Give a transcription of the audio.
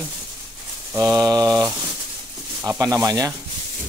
Apa namanya?